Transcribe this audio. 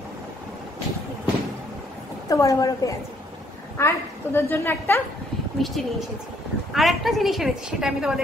তো বড় বড় পেঁয়াজি। আর তোদের জন্য একটা মিষ্টি নিয়ে এসেছি। আর একটা জিনিস এনেছি, সেটা আমি তোমাদের।